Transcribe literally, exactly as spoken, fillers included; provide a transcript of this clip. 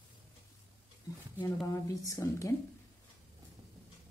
Iano banga beads on·gen.